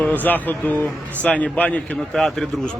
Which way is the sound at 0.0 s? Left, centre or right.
Left.